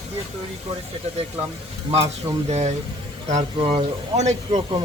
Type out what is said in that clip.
দিয়ে তৈরি করে সেটা দেখলাম, মাশরুম দেয়, তারপর অনেক রকম।